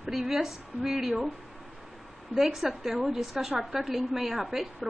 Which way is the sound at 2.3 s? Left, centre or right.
Centre.